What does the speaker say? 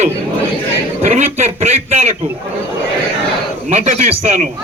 ప్రభుత్వ ప్రయత్నాలకు మద్దతు ఇస్తాను.